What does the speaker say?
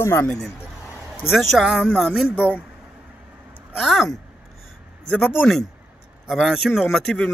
מאמינים בו. זה שהעם מאמין בו, העם, זה בבונים. אבל אנשים נורמטיביים.